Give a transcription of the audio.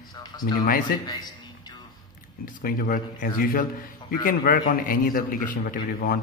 Minimize it. It's going to work as usual. You can work on any other application whatever you want.